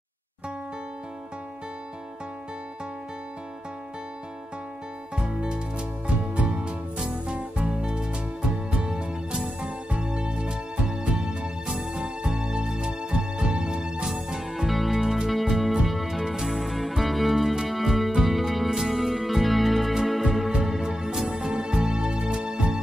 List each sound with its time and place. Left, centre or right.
5.1 s music: right
14.3 s music: centre
14.7 s music: centre
15.0 s music: centre